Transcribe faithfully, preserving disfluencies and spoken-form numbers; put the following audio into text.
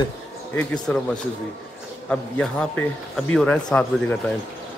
एक इस तरफ मस्जिद थी। अब यहाँ पे अभी हो रहा है सात बजे का टाइम।